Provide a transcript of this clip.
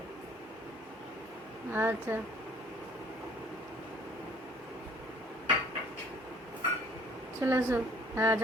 আচ্ছা, চলে এসো। হ্যাঁ।